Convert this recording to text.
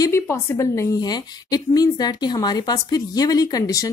ये भी पॉसिबल नहीं है। It means that कि हमारे पास फिर ये वाली कंडीशन।